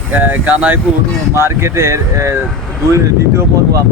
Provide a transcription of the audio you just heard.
কানাইপুর মার্কেটের দ্বিতীয় পর্ব।